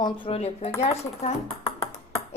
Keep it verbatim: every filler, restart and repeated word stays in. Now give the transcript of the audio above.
Kontrol yapıyor. Gerçekten.